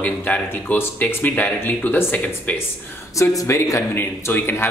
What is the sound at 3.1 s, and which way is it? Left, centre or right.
Speech, left.